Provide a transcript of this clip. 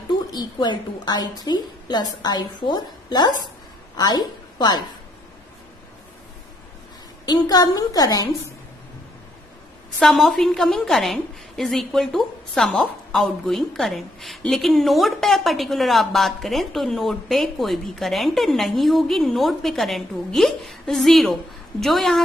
I2 equal to I3 plus I4 plus I5. Incoming currents, sum of incoming current is equal to sum of outgoing current. लेकिन node पे particular आप बात करें तो node पे कोई भी करंट नहीं होगी, नोड पे करंट होगी जीरो। जो यहाँ।